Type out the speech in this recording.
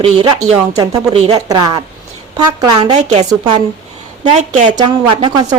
รีระยองจันทบุรีและตราด ภาคกลางได้แก่สุพรรณ ได้แก่จังหวัดนครส